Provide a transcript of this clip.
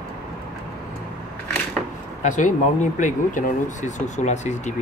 အဲဆိုရင် mounting plate ကိုကျွန်တော်တို့ solar CCTV။